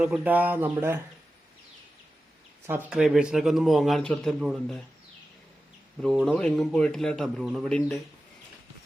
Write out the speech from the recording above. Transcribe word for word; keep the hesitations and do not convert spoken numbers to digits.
കുട്ടാ, നമ്മുടെ സബ്സ്ക്രൈബേഴ്സിനൊക്കെ ഒന്ന് മോൻ കാണിച്ചു കൊടുത്ത ബ്രൂണോന്റെ. ബ്രൂണോ എങ്ങും പോയിട്ടില്ല കേട്ടോ, ബ്രൂണോ ഇവിടെ ഉണ്ട്.